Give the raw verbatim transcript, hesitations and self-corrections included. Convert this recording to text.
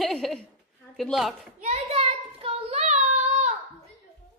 Good luck. You got to go.